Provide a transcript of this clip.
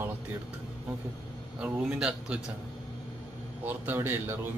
വളർത്തിയെടുത്ത് നോക്ക്, റൂമിന്റെ അകത്ത് വെച്ചാണ്, പുറത്തെവിടെയില്ല. റൂമിന്റെ.